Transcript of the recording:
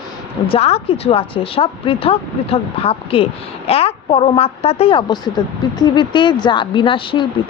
যা কিছু আছে সব পৃথক পৃথক ভাবকে এক পরমাত্মাতেই অবস্থিত। পৃথিবীতে যা বিনাশীল।